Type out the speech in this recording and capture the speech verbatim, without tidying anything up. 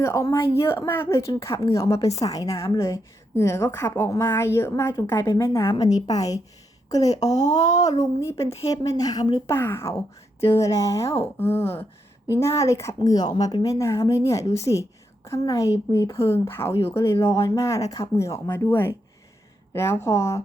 อออกมาเยอะมากเลยจนขับเหงื่อออกมาเป็นสายน้ำเลย เหงื่อก็ขับออกมาเยอะมากจนกลายเป็นแม่น้ำอันนี้ไป ก็เลยอ๋อลุงนี่เป็นเทพแม่น้ำหรือเปล่า เจอแล้ว เออมีหน้าเลยขับเหงื่อออกมาเป็นแม่น้ำเลยเนี่ยดูสิ ข้างในมีเพลิงเผาอยู่ก็เลยร้อนมากและขับเหงื่อออกมาด้วย แล้วพอ